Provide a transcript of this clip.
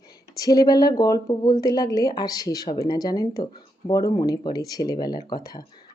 ছেলেবেলার গল্প বলতে লাগলে আর শেষ হবে না, জানেন তো, বড় মনে পড়ে ছেলেবেলার কথা।